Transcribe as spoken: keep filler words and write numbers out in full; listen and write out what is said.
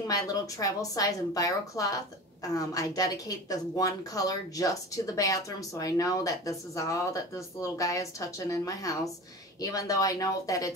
My little travel size EnviroCloth, um, I dedicate this one color just to the bathroom, so I know that this is all that this little guy is touching in my house. Even though I know that it's